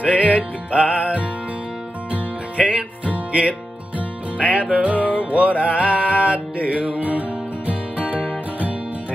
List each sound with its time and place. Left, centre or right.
0.0 s music: right
2.5 s music: right
4.4 s music: right